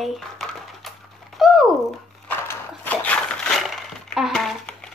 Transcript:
Oh, got it.